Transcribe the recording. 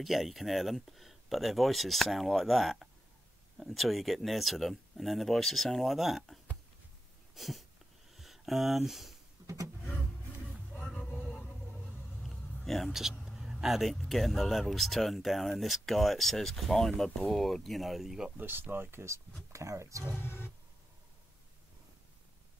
Yeah, you can hear them, but their voices sound like that until you get near to them, and then their voices sound like that. Yeah, I'm just getting the levels turned down, and this guy, it says climb aboard, you know, you got this like this character.